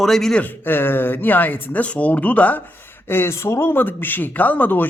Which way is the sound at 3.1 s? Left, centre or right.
Left.